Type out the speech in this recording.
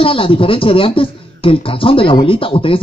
Era la diferencia de antes que el calzón de la abuelita, ustedes.